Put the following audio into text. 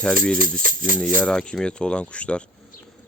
Terbiyeli, disiplinli, yer hakimiyeti olan kuşlar.